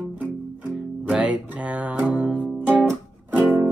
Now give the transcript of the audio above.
Right now.